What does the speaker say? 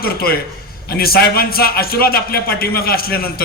करतोय आणि साहेबांचा आशीर्वाद आपल्या पाठीमागं असल्यानंतर.